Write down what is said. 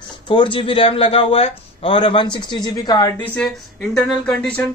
4 GB RAM लगा हुआ है और 160 GB का हार्ड डिस्क है। Internal condition.